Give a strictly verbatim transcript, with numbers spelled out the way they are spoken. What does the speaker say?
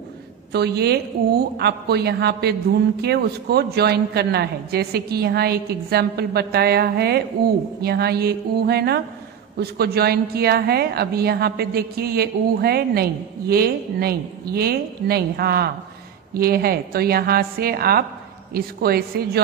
तो ये ऊ आपको यहाँ पे ढूंढ के उसको ज्वाइन करना है। जैसे कि यहाँ एक एग्जाम्पल बताया है ऊ, यहाँ ये ऊ है ना, उसको ज्वाइन किया है। अभी यहाँ पे देखिए ये ऊ है नहीं, ये नहीं, ये नहीं, हाँ ये है। तो यहाँ से आप इसको ऐसे ज्वाइन।